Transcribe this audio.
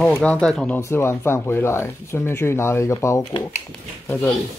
然后我刚刚带彤彤吃完饭回来，顺便去拿了一个包裹，在这里。